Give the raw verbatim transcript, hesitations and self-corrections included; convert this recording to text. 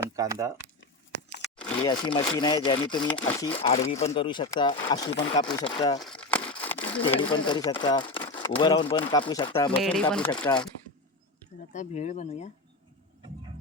कांदा. ही अशी मशीन आहे ज्याने तुम्ही अशी आडवी पण करू शकता, अशी पण कापू शकता, तेढी पण करू शकता, उभं राहून पण कापू शकता, बसून मेढी पण. कापू शकता. तर आता भेळ बनवूया.